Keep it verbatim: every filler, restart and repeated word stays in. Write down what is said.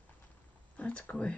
Let's go ahead.